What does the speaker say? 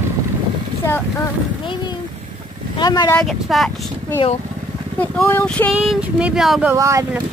So, maybe whenever my dad gets back, we'll oil change. Maybe I'll go live in a